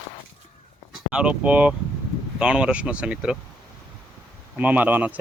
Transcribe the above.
આ રોપો 3 વર્ષનો છે મિત્રો, આમાં મારવાનો છે.